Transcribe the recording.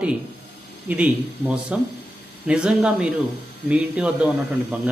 ఇది మోసం. నిజంగా మీరు మీ ఇంటి వద్ద ఉన్నటువంటి బంగారం.